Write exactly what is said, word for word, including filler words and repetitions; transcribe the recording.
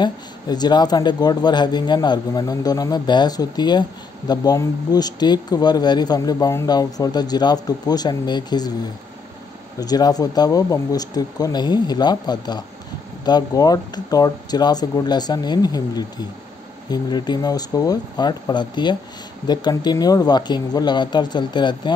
Giraffe and a goat were having an argument, उन दोनों में बहस होती है। The bamboo stick were very firmly bound out for the giraffe to push and make his way. तो giraffe होता है वो बम्बू स्टिक को नहीं हिला पाता। The goat taught giraffe a good lesson in humility. Humility में उसको वो पाठ पढ़ाती है। They continued walking, वो लगातार चलते रहते हैं।